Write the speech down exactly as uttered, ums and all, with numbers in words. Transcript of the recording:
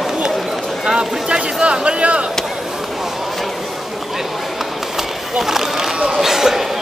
자, 브릿지 할 수 있어. 안 걸려.